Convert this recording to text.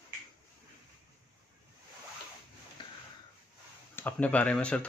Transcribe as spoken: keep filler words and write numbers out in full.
अपने बारे में सर।